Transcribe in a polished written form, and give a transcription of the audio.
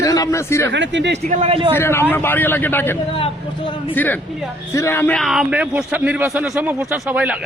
আপনার সিরেন। এখানে তিনটে স্টিকার লাগাইলে। সিরেন, আপনার বাড়ি এলাকে ডাকেন। সিরেন, সিরেন, আপনি পোস্টার নির্বাচনের সময় পোস্টার সবাই লাগে।